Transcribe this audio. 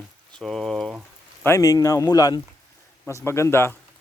So, timing na umulan, mas maganda.